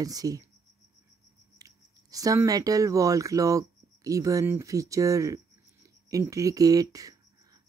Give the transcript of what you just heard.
Some metal wall clock even feature intricate